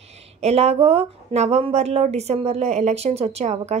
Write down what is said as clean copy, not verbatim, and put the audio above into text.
ఎలాగో నవంబర్లో, డిసెంబర్లో ఎలక్షన్స్ వచ్చే అవకాశం.